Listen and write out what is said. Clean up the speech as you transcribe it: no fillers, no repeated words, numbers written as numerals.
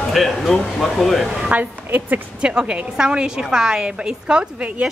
כן, נו, מה קורה? אז אוקיי, שמו לי שכבה ב base coat ויש.